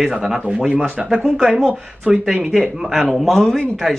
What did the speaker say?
ーザーだなと思いました。で、今回もそういった意味で、真上に対